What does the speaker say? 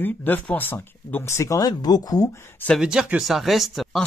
9.5. Donc c'est quand même beaucoup. Ça veut dire que ça reste un